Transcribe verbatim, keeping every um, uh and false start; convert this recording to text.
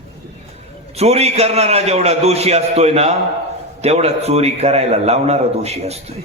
चोरी करणारा जेवढा दोषी असतोय ना, तेवढा चोरी करायला लावणारा दोषी असतोय.